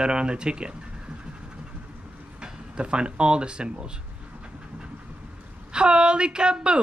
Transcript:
That are on the ticket to find all the symbols. Holy kaboom!